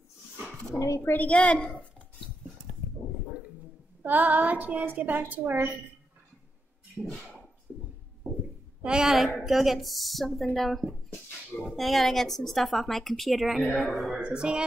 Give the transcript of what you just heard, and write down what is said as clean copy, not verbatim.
It's gonna be pretty good. Well, I'll let you guys get back to work. I gotta go get something done. I gotta get some stuff off my computer anyway. So see you guys.